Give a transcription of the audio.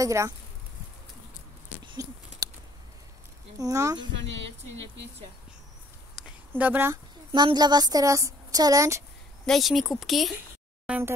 Wygra. No. Dużo nie jecie, nie pijcie. Dobra. Mam dla was teraz challenge. Dajcie mi kubki. Mają.